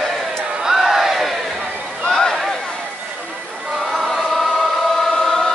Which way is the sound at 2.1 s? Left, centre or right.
Centre.